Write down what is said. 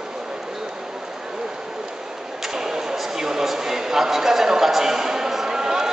突き落として秋風の勝ち。